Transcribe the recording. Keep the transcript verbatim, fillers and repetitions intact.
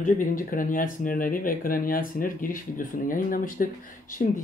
Önce birinci kraniyal sinirleri ve kraniyal sinir giriş videosunu yayınlamıştık. Şimdi